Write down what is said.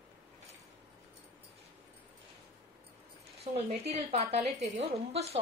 So உங்களுக்கு material பார்த்தாலே தெரியும், ரொம்ப.